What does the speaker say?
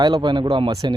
కాయల పైన కూడా ఆ మసి అనేది.